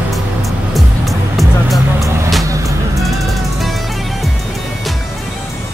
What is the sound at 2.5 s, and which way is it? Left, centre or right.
Music, right.